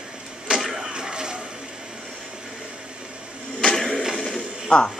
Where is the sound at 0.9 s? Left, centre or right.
Centre.